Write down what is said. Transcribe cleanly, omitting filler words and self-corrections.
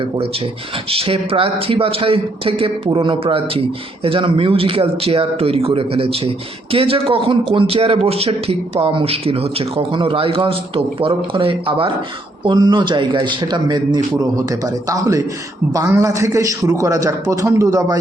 পড়েছে। সে প্রার্থী বাছাই থেকে পুরনো প্রার্থী এ যেন মিউজিক্যাল চেয়ার তৈরি করে ফেলেছে। কে যে কখন কোন চেয়ারে বসছে ঠিক পাওয়া মুশকিল হচ্ছে। কখনো রায়গঞ্জ তো পরক্ষণে আবার অন্য জায়গায়, সেটা মেদিনীপুরও হতে পারে। তাহলে বাংলা থেকেই শুরু করা যাক। প্রথম দু দফায়।